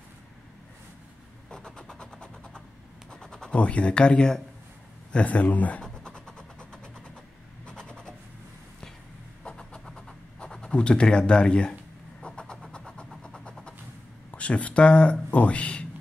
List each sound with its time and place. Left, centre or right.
1.5 s vehicle: centre
3.1 s speech: centre
5.8 s vehicle: centre
7.6 s a sound: centre
9.4 s vehicle: centre
9.8 s writing: centre
12.2 s vehicle: centre
14.3 s speech: left